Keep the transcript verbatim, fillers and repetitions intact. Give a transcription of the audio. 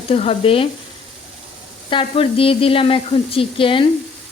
হবে। তারপর দিয়ে দিলাম এখন চিকেন।